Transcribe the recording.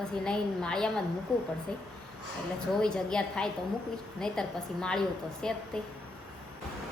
પછી નહીં, માળિયામાં જ મૂકવું પડશે. એટલે જોવી જગ્યા થાય તો મૂકવી, નહીંતર પછી માળિયું તો છે જ તે.